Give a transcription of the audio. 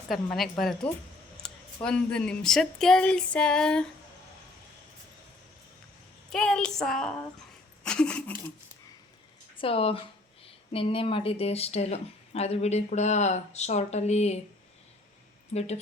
ಮನೆಗೆ ಬರೋದು ಒಂದು ನಿಮಿಷದ ಕೆಲಸ ಕೆಲಸ. ಸೊ ನಿನ್ನೆ ಮಾಡಿದ್ದೆ ಹೇರ್ ಸ್ಟೈಲು, ಅದು ವಿಡಿಯೋ ಕೂಡ ಶಾರ್ಟಲ್ಲಿ ಯೂಟ್ಯೂಬ್.